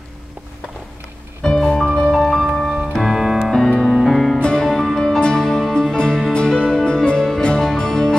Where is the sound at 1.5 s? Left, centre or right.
Centre.